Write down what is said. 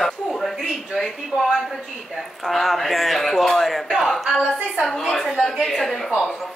Scuro, è grigio, è tipo antracite. Calabria nel cuore. Però ha la stessa lunghezza e larghezza del coso.